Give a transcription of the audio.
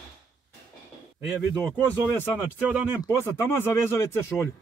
E, vidio, ko zove sad, znači, ceo dan nemam posla, taman zavezao WC šolju.